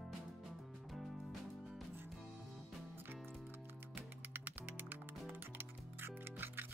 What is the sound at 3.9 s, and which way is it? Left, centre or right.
Music, right.